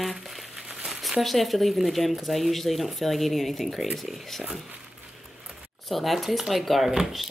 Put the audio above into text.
Especially after leaving the gym, because I usually don't feel like eating anything crazy. So that tastes like garbage.